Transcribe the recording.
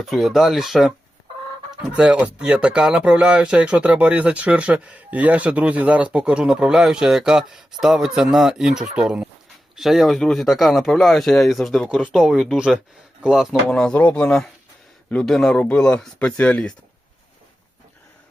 Працює далі ще. Це ось є така направляюча, якщо треба різати ширше. І я ще, друзі, зараз покажу направляючу, яка ставиться на іншу сторону. Ще є ось, друзі, така направляюча, я її завжди використовую. Дуже класно вона зроблена. Людина робила, спеціаліст.